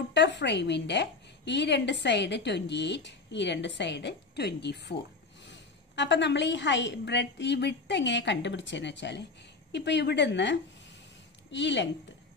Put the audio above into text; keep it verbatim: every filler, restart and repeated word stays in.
Outer ഫ്രെയിമിന്റെ ഈ രണ്ട് side twenty eight, ഈ രണ്ട് side twenty four. അപ്പം നമ്മൾ ഈ ഹൈ ബ്രെഡ് ഈ വിഡ്ത്ത് എങ്ങനെ കണ്ടുപിടിച്ചതെന്ന് വെച്ചാൽ, ഇപ്പം ഇവിടുന്ന് ഈ ലെങ്ത്ത്.